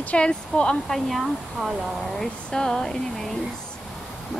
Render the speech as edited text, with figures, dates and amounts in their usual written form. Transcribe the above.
Change po ang kanyang color. So, anyways.